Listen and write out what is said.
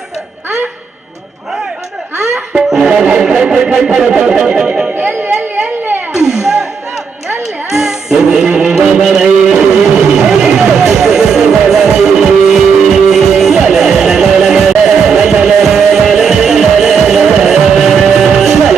ಹಾ? ಹಾ? ಎಲ್ಲಿ ಎಲ್ಲಿ ಎಲ್ಲಿ ಎಲ್ಲಿ?